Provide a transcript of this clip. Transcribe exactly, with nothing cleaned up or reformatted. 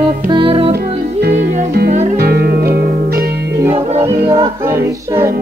Φέρω από ζήλιες βαρές, μια βραδιά χάρισέ.